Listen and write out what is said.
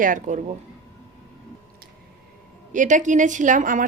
Share করব। এটা কিনেছিলাম আমার।